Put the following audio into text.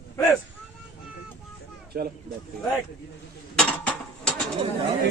Press. चलो।